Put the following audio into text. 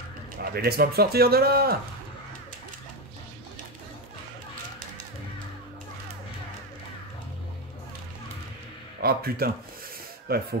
Ah mais laisse-moi me sortir de là! Ah putain. Ouais, faut